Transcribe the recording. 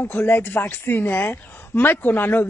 Collect vaccine, eh? Make una know.